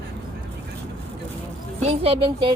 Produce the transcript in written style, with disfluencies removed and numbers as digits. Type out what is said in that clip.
Since 7:30.